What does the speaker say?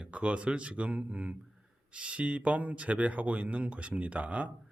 그것을 지금 시범 재배하고 있는 것입니다.